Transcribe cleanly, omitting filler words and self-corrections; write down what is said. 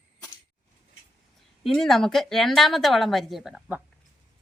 ഇനി നമുക്ക് രണ്ടാമത്തെ വളം പരിചയപ്പെടാം. വാ.